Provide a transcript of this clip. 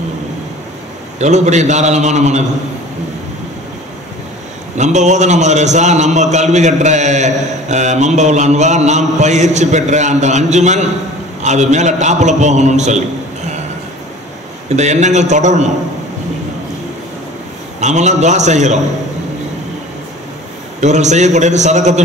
எவ்வளோ பெரிய தாராளமான மனது. நம்ம ஓதன மதரசா, நம்ம கல்வி கற்ற மன்பவுல் அன்வார், நாம் பயிற்சி பெற்ற அந்த அஞ்சுமன் அது மேலே டாப்பில் போகணும்னு சொல்லி இந்த எண்ணங்கள் தொடரணும். நாமெல்லாம் துவா செய்கிறோம். இவர்கள் செய்யக்கூடியது சதக்கத்து.